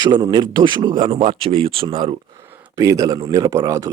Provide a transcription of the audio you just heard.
నిర్దోషులుగాను మార్చివేయుచున్నారు. పేదలను నిరపరాధులను.